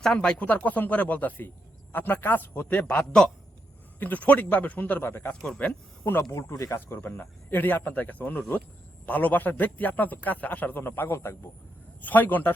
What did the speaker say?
চান ভাই, খুদার কসম করে বলতাছি, আপনার কাজ হতে বাধ্য, কিন্তু সঠিকভাবে সুন্দরভাবে কাজ করবেন, কোনো ভুল ত্রুটি কাজ করবেন না। এটাই আপনাদের কাছে অনুরোধ। ভালোবাসার ব্যক্তি আপনাদের কাছে আসার জন্য পাগল থাকবো। 6 ঘন্টা।